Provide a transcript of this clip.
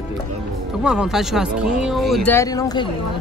Tô com uma vontade de churrasquinho, o Daddy não queria.